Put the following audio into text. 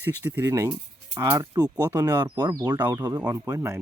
63 নেই, R2 কত নেওয়ার পর ভোল্ট আউট হবে 1.9।